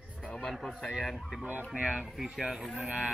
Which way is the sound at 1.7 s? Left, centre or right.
Right.